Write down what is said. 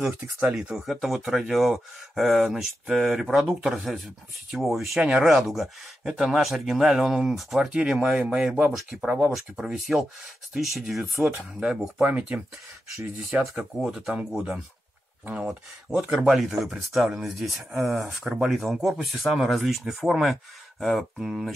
Текстолитовых. Это вот радио, значит, репродуктор сетевого вещания «Радуга». Это наш оригинальный, он в квартире моей бабушки, прабабушки провисел с 1900, дай бог памяти, 60 какого-то там года. Вот карболитовые представлены здесь в карболитовом корпусе, самые различные формы.